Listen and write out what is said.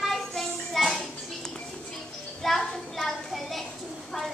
My friend climbing tree to tree, flower to flower, collecting pollen.